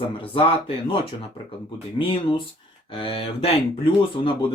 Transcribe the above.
Замерзати, ночі, наприклад, буде мінус, вдень плюс, вона буде.